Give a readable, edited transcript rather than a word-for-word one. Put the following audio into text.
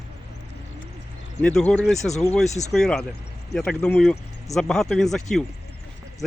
Не договорилися з головою сільської ради. Я так думаю, забагато він захотів.